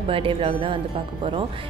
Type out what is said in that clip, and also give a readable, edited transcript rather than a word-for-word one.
Birthday vlog தான் வந்து பார்க்க போகிறோம்.